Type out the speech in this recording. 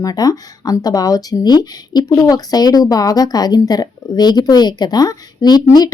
అంత బాగా వచ్చింది. ఇప్పుడు ఒక సైడు బాగా కాగిన వేగిపోయాయి కదా, వీటిని.